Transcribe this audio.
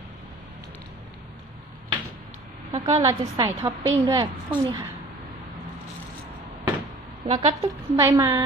แล้วก็เราจะใส่ท็อปปิ้งด้วยพวกนี้ค่ะ แล้วก็ตุ๊กใบไม้